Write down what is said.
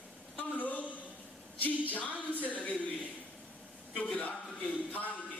हम लोग जी जान से लगे हुए हैं, क्योंकि राष्ट्र के उत्थान के।